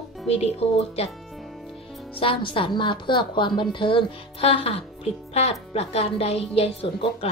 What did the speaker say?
วิดีโอจัด สร้างสรรค์มาเพื่อความบันเทิง ถ้าหากผิดพลาดประการใดยายสนก็กราบ